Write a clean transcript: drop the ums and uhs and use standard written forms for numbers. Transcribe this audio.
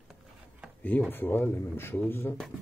Et on fera la même chose.